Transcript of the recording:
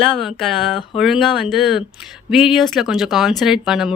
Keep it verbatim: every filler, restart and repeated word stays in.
க ஒழுங்காக வந்து வீடியோஸில் கொஞ்சம் கான்சன்ட்ரேட் பண்ண.